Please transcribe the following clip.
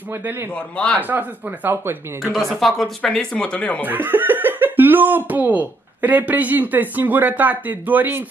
Mădălin. Normal. Așa o să spună, sau Cosmin. Când o să fac 18 ani, ei se mută, nu eu mă mut. Lupul reprezintă singurătate, dorință.